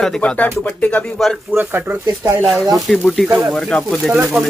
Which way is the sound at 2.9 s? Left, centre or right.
Centre.